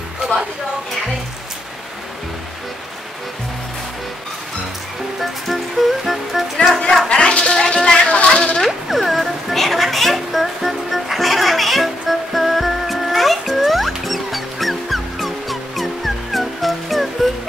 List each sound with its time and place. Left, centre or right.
5.2 s music: centre
7.1 s music: left
8.6 s a sound: centre
13.7 s music: centre